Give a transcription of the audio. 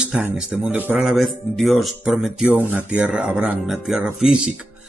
Está en este mundo, pero a la vez Dios prometió una tierra a Abraham, una tierra física.